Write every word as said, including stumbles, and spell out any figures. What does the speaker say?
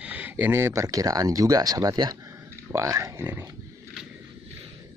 Ini perkiraan juga sahabat ya. Wah, ini nih.